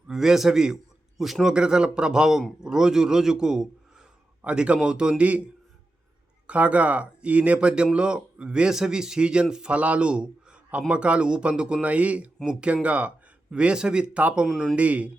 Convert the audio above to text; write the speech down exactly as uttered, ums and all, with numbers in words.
వేసవి ఉష్ణోగ్రతల ప్రభావం రోజు రోజుకు అధికమవుతోంది. కాగా ఈ నేపథ్యంలో వేసవి సీజన్ ఫలాలు అమ్మకాలు ఊపందుకున్నాయి. ముఖ్యంగా వేసవి తాపం నుండి.